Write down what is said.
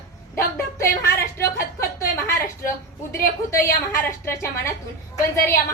धगधगतोय महाराष्ट्र, खतखततोय महाराष्ट्र, उद्रेक होतोय या महाराष्ट्राच्या मनातून. पण जर या